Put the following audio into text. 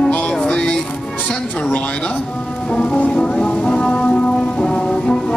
Of the center rider.